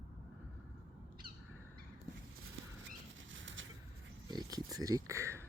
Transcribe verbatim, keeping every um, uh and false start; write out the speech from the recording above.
Який це рік?